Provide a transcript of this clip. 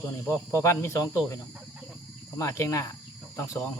ตัวนี้พอพันธุ์มีสองตัวพี่น้อง พม่าแข้งหน้าทั้งสอง